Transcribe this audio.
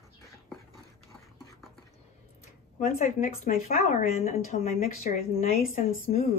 Once I've mixed my flour in until my mixture is nice and smooth,